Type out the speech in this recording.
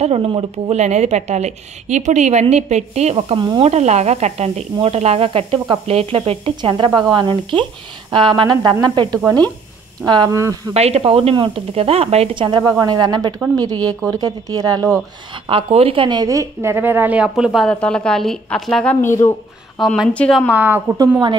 2-3 పువ్వులు అనేది పెట్టాలి. ఇప్పుడు ఇవన్నీ పెట్టి ఒక మూటలాగా కట్టండి. మూటలాగా కట్టి ఒక ప్లేట్లో పెట్టి చంద్రభగవానునికి మనం దండం పెట్టుకొని, బయట పౌర్ణమి ఉంటుంది కదా, బయట చంద్రభగవానికి దండం పెట్టుకొని మీరు ఏ కోరిక అయితే తీరాలో ఆ కోరిక అనేది నెరవేరాలి, అప్పుల బాధ తొలగాలి, అట్లాగా మీరు మంచిగా మా కుటుంబం అనేది.